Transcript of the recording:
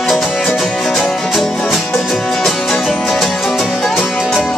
(no speech)